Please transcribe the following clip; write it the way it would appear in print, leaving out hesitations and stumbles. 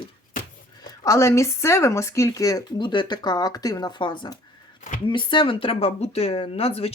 Але місцевим, оскільки буде така активна фаза, місцевим треба бути надзвичайно.